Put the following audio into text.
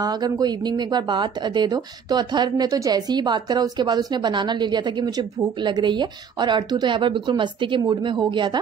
अगर उनको इवनिंग में एक बार बात दे दो। तो अथर्व ने तो जैसे ही बात करा उसके बाद उसने बनाना ले लिया था कि मुझे भूख लग रही है, और अर्थू तो यहाँ पर बिल्कुल मस्ती के मूड में हो गया था।